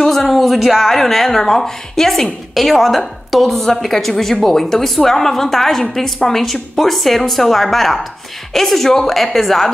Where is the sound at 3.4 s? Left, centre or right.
Centre.